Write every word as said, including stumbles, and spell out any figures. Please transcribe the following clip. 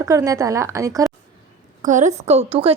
करण्यात आला आणि खर खरंच कौतुकाची.